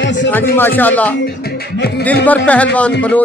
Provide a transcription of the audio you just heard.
हाँ जी माशाअल्लाह, दिलबर पहलवान बलोच।